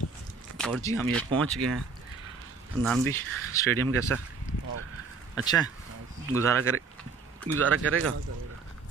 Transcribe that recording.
और जी हम ये पहुंच गए हैं। नाम भी स्टेडियम कैसा है? अच्छा है, गुजारा करेगा।